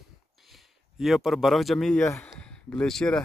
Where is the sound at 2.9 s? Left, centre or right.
Centre.